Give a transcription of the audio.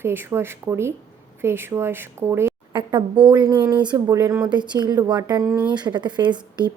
Face wash করি। Face wash করে একটা বোল নিয়ে নিয়েছি, বোলের মধ্যে চিল্ড ওয়াটার নিয়ে সেটাতে ফেস ডিপ।